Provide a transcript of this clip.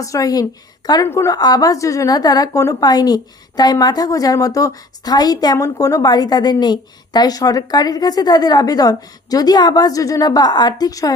আশ্রয়হীন, কারণ কোনো আবাস যোজনা তারা কোনো পায়নি। তাই মাথা গোঁজার মতো স্থায়ী তেমন কোনো বাড়ি তাদের নেই। তাই সরকারের কাছে তাদের আবেদন, যদি আবাস যোজনা বা আর্থিক সহায়তা।